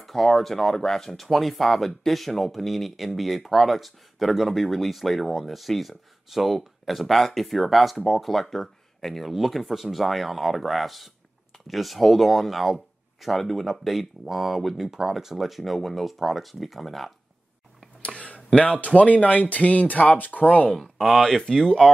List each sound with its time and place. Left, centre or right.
0.0 s speech: centre
1.1 s speech: centre
15.6 s speech: centre
18.0 s a sound: left
18.5 s speech: left
18.8 s speech: left
20.4 s speech: left
21.1 s speech: centre
21.5 s speech: left